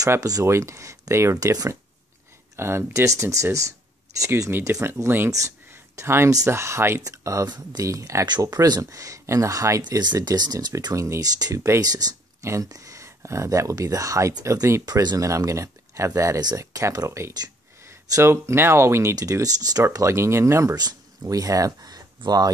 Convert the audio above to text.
Trapezoid, they are different distances, excuse me, different lengths times the height of the actual prism. And the height is the distance between these two bases. And that will be the height of the prism, and I'm going to have that as a capital H. So now all we need to do is start plugging in numbers. We have volume.